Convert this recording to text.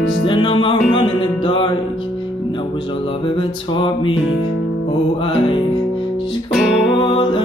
'Cause then I'ma run in the dark, and that was all love ever taught me. Oh, I just call.